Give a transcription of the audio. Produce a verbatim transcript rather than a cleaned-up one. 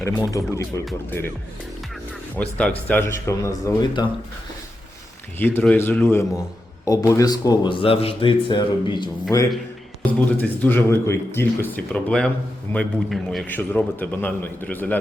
Ремонту будь-якої квартири. Ось так стяжечка у нас залита. Гідроізолюємо. Обов'язково завжди це робіть. Ви позбудетесь дуже великої кількості проблем в майбутньому, якщо зробите банальну гідроізоляцію.